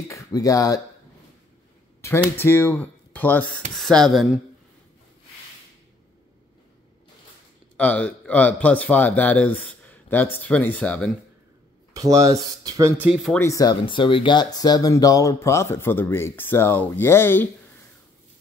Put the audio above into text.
We got 22 plus 7, plus 5, that's 27, plus 20, 47. So we got $7 profit for the week. So yay.